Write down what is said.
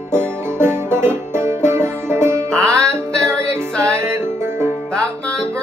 I'm very excited about my